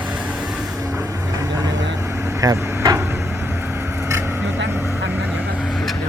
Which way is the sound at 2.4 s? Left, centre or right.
Right.